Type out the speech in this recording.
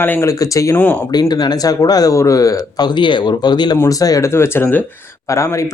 ஆலயங்களுக்கு செய்யணும் அப்படின்ட்டு நினச்சா கூட அதை ஒரு பகுதியில் முழுசாக எடுத்து வச்சிருந்து பராமரிப்பு.